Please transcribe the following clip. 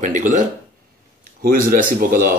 Perpendicular, who is reciprocal